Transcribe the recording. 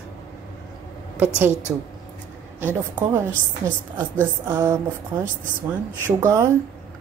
Potato. And of course, this one, sugar.